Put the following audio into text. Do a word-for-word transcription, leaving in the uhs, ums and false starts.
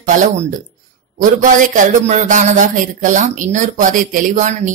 பல உண்டு. ஒரு பாதை கரடுமுரடானதாக இருக்கலாம், இன்னொரு பாதை தெளிவான.